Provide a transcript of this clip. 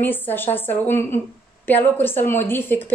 Așa, pe alocuri să-l modific.